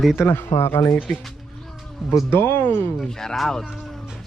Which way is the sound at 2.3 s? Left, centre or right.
Left.